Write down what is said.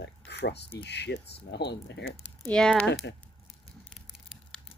That crusty shit smell in there. Yeah.